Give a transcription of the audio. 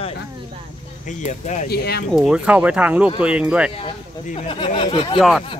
ให้เหยียบได้ โอ้ยเข้าไปทางลูกตัวเองด้วย ดีไหม สุดยอด